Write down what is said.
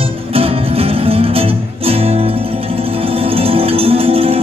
(no speech)